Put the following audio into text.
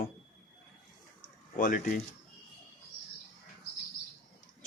Quality.